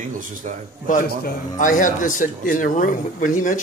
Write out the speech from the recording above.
But I had this in the room when he mentioned.